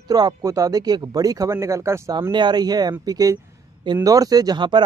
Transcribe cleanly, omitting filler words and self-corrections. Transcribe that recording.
मित्रों आपको बता दें कि एक बड़ी खबर निकलकर सामने आ रही है एमपी के इंदौर से, जहां पर।